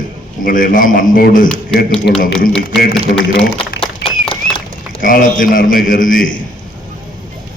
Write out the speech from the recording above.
உங்களை எல்லாம் அன்போடு கேட்டுக்கொள்கிறோம். காலத்தின் அருமை கருதி.